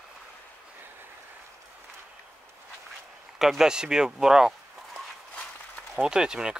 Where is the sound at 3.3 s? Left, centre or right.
Centre.